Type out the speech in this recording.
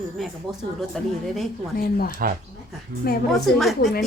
แม่ก็บ่ซื้อลอตเตอรี่เลยเด้งวด แม่นบ่ ครับ แม่บ่ได้ซื้ออยู่พุ่นแม่น